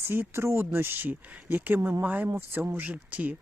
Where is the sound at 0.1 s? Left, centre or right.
Right.